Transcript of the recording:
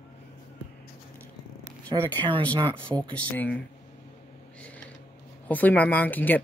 Sorry the camera's not focusing. Hopefully my mom can get